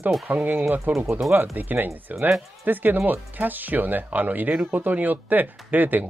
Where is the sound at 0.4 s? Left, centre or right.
Right.